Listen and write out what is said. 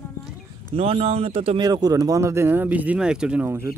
ननुहाउनु त त्यो मेरो कुरो हो नि, 15 दिन होइन 20 दिनमा एकचोटि नुहाउँछु।